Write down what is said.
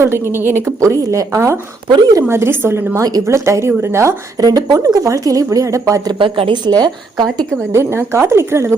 சொல்றீங்க நீங்க? எனக்கு புரியல. புரியுற மாதிரி சொல்லணுமா? எவ்வளவு தைரியம் இருந்தா ரெண்டு பொண்ணுங்க வாழ்க்கையிலே விளையாட பார்த்திருப்ப. கடைசியில கார்த்திக்கு வந்து நான் காதலிக்கிற அளவுக்கு.